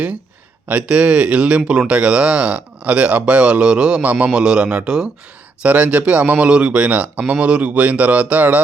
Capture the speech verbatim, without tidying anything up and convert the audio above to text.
అయితే ఇల్లింపులు ఉంటాయి కదా, అదే అబ్బాయి వాళ్ళ ఊరు మా అమ్మమ్మ వాళ్ళ ఊరు అన్నట్టు. సరే అని చెప్పి అమ్మమ్మ వాళ్ళ ఊరికి పోయినా. అమ్మమ్మ వాళ్ళ ఊరికి పోయిన తర్వాత ఆడ.